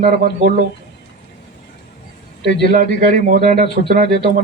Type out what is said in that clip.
संदर्भात बोललो. ते जिल्हाधिकारी महोदयांना सूचना देतो.